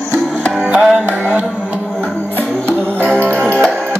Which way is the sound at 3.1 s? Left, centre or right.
Centre.